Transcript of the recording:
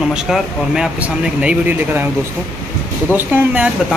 नमस्कार, और मैं आपके सामने एक नई वीडियो लेकर आया हूं दोस्तों। तो दोस्तों मैं आज